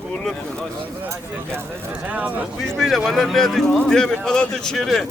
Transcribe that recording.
Bu iş böyle, valla ne diye bir kadar da çeri.